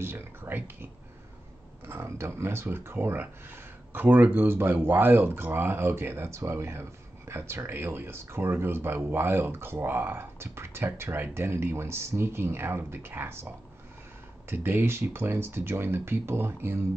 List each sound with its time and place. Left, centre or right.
0.0 s speech: right
1.9 s speech: right
14.5 s speech: right